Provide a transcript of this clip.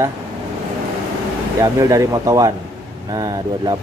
Diambil dari Motowan. Nah, 28.